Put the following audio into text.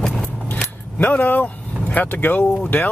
No, have to go down.